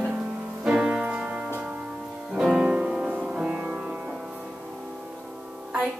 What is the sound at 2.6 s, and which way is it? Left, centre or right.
Music, centre.